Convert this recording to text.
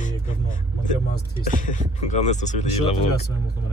Говno. Mâncăm azi chestii. Doamne, să se uite la vlog. Și la trebuia să mai mult.